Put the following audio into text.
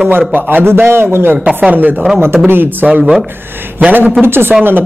இருப்பா. அதுதான் கொஞ்சம் டஃப்பாக இருந்ததே தவிர மற்றபடி it's all work. எனக்கு பிடிச்ச சாங் அந்த.